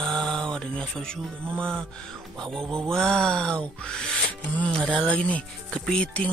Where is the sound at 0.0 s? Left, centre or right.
Centre.